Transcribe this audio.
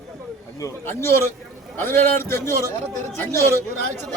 500, 17,500, 500.